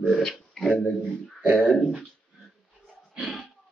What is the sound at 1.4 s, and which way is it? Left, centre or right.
Speech, right.